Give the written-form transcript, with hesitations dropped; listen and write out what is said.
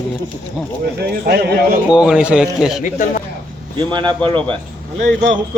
1981. વિમાન આપો ભાઈ.